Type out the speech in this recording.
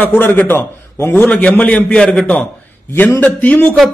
கூட இருக்கட்டும், உங்க ஊர்ல எம்எல்ஏ எம்பியா இருக்கட்டும், எந்த திமுக.